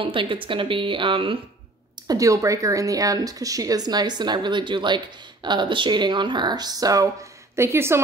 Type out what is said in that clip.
Think it's going to be a deal breaker in the end, because she is nice and I really do like the shading on her. So thank you so much.